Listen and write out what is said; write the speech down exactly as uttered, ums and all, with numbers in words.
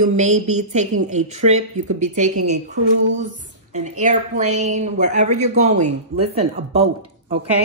You may be taking a trip. You could be taking a cruise, an airplane, wherever you're going. Listen, a boat, okay?